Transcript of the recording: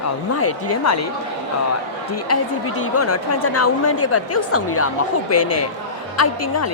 အော်မရဲ့ဒီထဲမှာလေအော်ဒီ LGBT ပေါ့နော် transgender woman တွေကသရုပ်ဆောင်နေတာမဟုတ်ပဲနဲ့ item ကလေ။